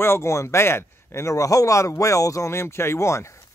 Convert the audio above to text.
Well going bad, and there were a whole lot of wells on MK1.